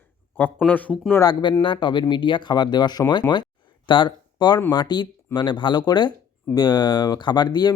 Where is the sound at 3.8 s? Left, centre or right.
Left.